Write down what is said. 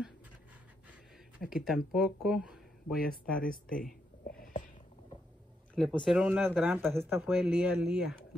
Aquí tampoco. Voy a estar, le pusieron unas grampas. Esta fue Lía Lía.